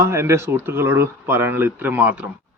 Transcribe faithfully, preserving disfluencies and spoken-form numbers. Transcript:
എന്റെ സുഹൃത്തുക്കളോട് പറയാനുള്ളത് ഇത്ര മാത്രം.